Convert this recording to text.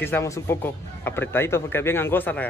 Aquí estamos un poco apretaditos porque es bien angosta